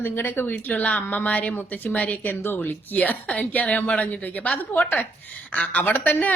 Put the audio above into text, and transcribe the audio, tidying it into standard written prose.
നിങ്ങളുടെയൊക്കെ വീട്ടിലുള്ള അമ്മമാരെ മുത്തശ്ശിമാരെയൊക്കെ എന്തോ വിളിക്കുക, എനിക്കറിയാൻ പാടഞ്ഞിട്ട്. അപ്പൊ അത് പോട്ടെ, അവിടെ തന്നെ.